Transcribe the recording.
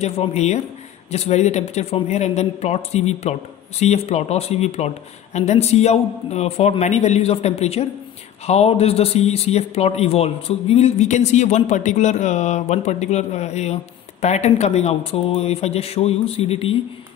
From here, just vary the temperature from here and then plot CV plot, CF plot or CV plot, and then see out for many values of temperature how does the CF plot evolve. So we can see one particular pattern coming out. So if I just show you CDT.